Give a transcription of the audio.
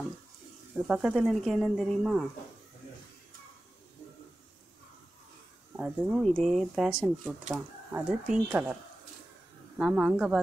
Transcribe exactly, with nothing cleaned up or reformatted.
அது பக்கத்தில் நிற்க என்னன்னு தெரியுமா? அதுவும் இதே பேஷன் ஃப்ரூட் தான். அது பிங்க் கலர். நாம் அங்கே.